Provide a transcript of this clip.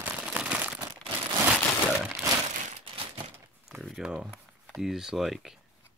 There we go. These like